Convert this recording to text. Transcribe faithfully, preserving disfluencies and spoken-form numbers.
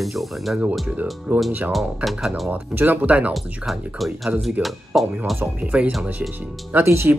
九分，但是我觉得如果你想要看看的话，你就算不带脑子去看也可以，它就是一个爆米花爽片，非常的血腥。那第七。